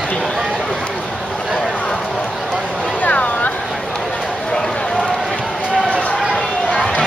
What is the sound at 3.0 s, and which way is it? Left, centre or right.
Vehicle, left.